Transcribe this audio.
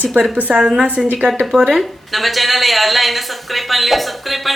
பருப்பு சாதம் தான் செஞ்சு காட்ட போகிறேன். நம்ம சேனலை யாரெல்லாம் என்ன சப்ஸ்கிரைப் பண்ணலையோ சப்ஸ்கிரைப்.